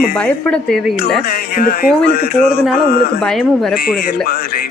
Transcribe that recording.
பயப்பட தேவையில்லை. இந்த கோவிலுக்கு போகிறதுனால உங்களுக்கு பயமும் வரப்போறதில்லை.